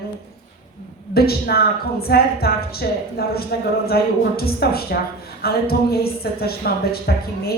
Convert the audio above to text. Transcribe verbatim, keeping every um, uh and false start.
być na koncertach czy na różnego rodzaju uroczystościach, ale to miejsce też ma być takim miejscem,